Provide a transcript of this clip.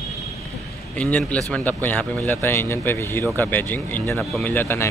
Engine placement आपको यहाँ पे मिल जाता है। इंजन पे भी हीरो का बैजिंग इंजन आपको मिल जाता है।